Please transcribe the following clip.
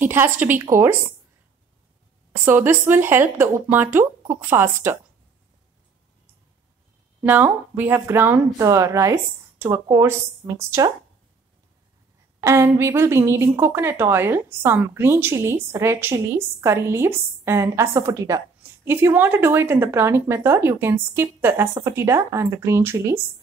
It has to be coarse. So this will help the upma to cook faster. Now we have ground the rice to a coarse mixture. And we will be needing coconut oil, some green chilies, red chilies, curry leaves and asafoetida. If you want to do it in the pranic method, you can skip the asafoetida and the green chilies.